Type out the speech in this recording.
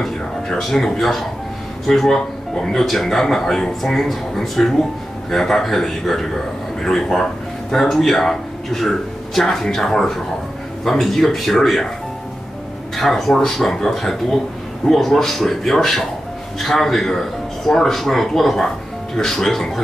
题的啊，只要新鲜度比较好。所以说，我们就简单的啊，用风铃草跟翠珠给它搭配了一个这个美洲一花。大家注意啊，就是家庭插花的时候，咱们一个瓶儿里啊，插的花的数量不要太多。如果说水比较少，插的这个花的数量又多的话，这个水很快。